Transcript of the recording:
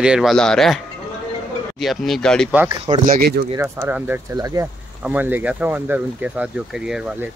Career वाला आ रहा है। ये अपनी गाड़ी पार्क और लगेज वगैरह सारा अंदर चला गया। अमन ले गया था वो अंदर उनके साथ जो करियर वाले।